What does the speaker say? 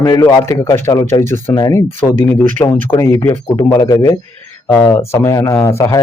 ఫ్యామిలీలు ఆర్థిక కష్టాలు చవిచూస్తున్నాయని, సో దీన్ని దృష్టిలో ఉంచుకొని ఈపీఎఫ్ కుటుంబాలకైతే సహాయ.